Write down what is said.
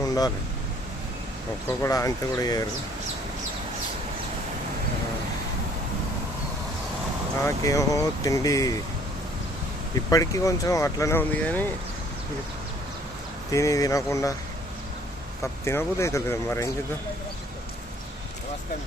ఉండాలి. ఒక్క కూడా అంత కూడా చేయరు. నాకేమో తిండి ఇప్పటికీ కొంచెం అట్లనే ఉంది, కానీ తిని తినకుండా తప్పు తినబుద్ధి అవుతలేదు. మరి ఏం చేద్దాం?